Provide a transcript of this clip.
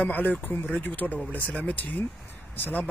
Calaykum reer Jabuuti oo dhan, waa wala salaamatihiin. Salaam.